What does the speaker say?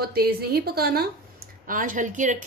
बहुत तेज़ नहीं पकाना, आंच हल्की रखें।